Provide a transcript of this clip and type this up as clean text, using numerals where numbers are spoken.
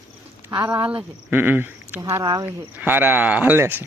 હારા હાલે છે. કે હારા આવે છે? હારા હાલે છે.